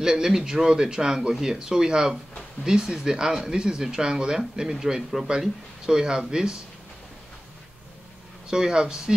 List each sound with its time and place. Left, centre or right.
0.0 s speech: centre
8.5 s speech: centre